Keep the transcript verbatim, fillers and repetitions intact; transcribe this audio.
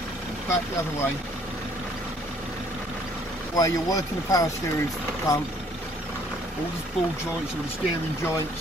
And back the other way. Where you're working the power steering pump, all the ball joints, all the steering joints.